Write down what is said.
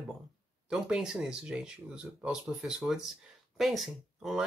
Bom. Então pense nisso, gente. Aos professores, pensem. Online.